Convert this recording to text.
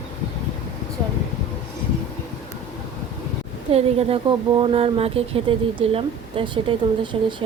চলো। তো এদিকে দেখো বোন আর মাকে খেতে দিয়ে দিলাম, তা সেটাই তোমাদের সঙ্গে।